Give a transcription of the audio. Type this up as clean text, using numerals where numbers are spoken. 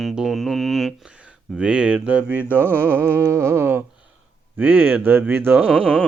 వేద విదా.